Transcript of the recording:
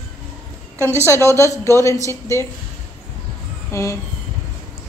Come this side, all that. Go and sit there.